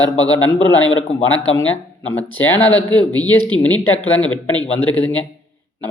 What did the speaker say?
சார்பாக நண்பர்கள் அனைவருக்கும் வணக்கம்ங்க. நம்ம சேனலுக்கு VST mini tractor தாங்க விற்பனைக்கு வந்திருக்குதுங்க. நம்ம.